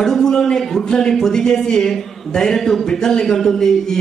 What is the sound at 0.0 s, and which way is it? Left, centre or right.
Speech, centre.